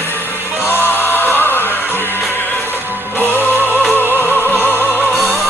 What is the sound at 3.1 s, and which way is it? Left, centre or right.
Music, left.